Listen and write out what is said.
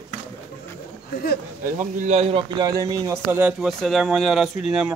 Elhamdülillahi Rabbil alemin ve salatu ve selamu ala Resulina.